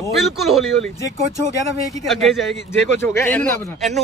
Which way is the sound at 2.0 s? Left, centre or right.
Centre.